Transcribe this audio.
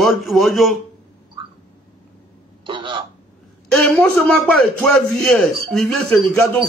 Vbe ọ yo? Emose ma gba 12 years, vbe ivbi Senegal do